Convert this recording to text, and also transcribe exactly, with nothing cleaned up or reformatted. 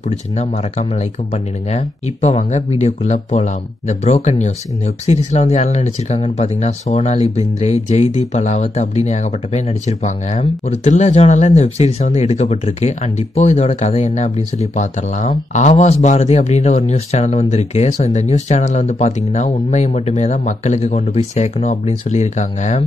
பிடிச்சிருந்தா மறக்காம லைக்கும் பண்ணிடுங்க. இப்போ வாங்க வீடியோக்குள்ள போலாம். இந்த புரோக்கன் நியூஸ் இந்த வெப் சீரிஸ்ல வந்து யாரெல்லாம் நடிச்சிருக்காங்கன்னு பாத்தீங்கன்னா சோனாலி பிந்த்ரே, ஜெய்தீப் அலாவத் அப்படின்னு ஏகப்பட்ட பேர் நடிச்சிருப்பாங்க. ஒரு த்ரில்லர் ஜானர்ல இந்த வெப் சீரிஸ் வந்து எடுக்கப்பட்டிருக்கு. அண்ட் இப்போ இதோட கதை என்ன அப்படின்னு சொல்லி பாத்திரலாம். ஆவாஸ் பாரதி அப்படின்ற ஒரு நியூஸ் சேனல் வந்திருக்கு. ஸோ இந்த நியூஸ் சேனல்ல வந்து பாத்தீங்கன்னா உண்மையை மட்டுமே தான் மக்களுக்கு கொண்டு போய் சேர்க்கணும் அப்படின்னு சொல்லியிருக்காங்க.